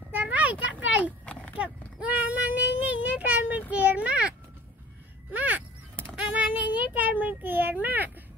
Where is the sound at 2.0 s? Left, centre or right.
Right.